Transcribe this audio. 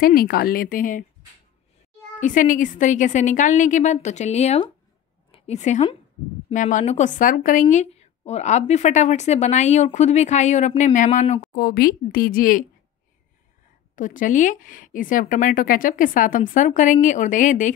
निकाल लेते हैं। इसे इस तरीके से निकालने के बाद तो चलिए अब इसे हम मेहमानों को सर्व करेंगे। और आप भी फटाफट से बनाइए और ख़ुद भी खाइए और अपने मेहमानों को भी दीजिए। तो चलिए इसे अब टोमेटो केचप के साथ हम सर्व करेंगे। और देखिए।